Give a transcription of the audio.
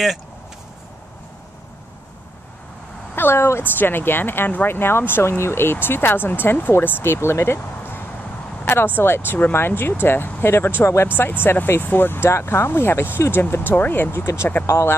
Hello, it's Jen again, and right now I'm showing you a 2010 Ford Escape Limited. I'd also like to remind you to head over to our website, santafeford.com. We have a huge inventory, and you can check it all out.